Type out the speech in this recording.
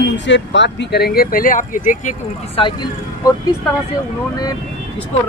उनसे बात भी करेंगे। पहले आप ये देखिए कि उनकी साइकिल और किस तरह से उन्होंने इसको।